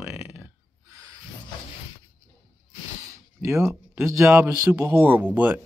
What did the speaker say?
Man. Yep, this job is super horrible, but